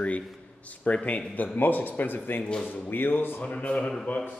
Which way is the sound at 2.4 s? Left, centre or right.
Centre.